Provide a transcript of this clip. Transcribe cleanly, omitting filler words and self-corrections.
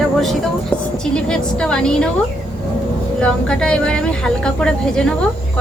বসিয়ে দেবো। চিলি ফ্লেক্সটা বানিয়ে নেবো। লঙ্কাটা এবার আমি হালকা করে ভেজে নেবো।